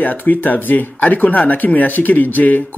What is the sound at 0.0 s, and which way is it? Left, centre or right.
Speech, left.